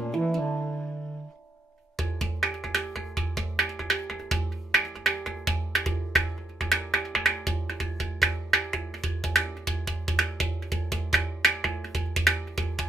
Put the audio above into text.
(no speech)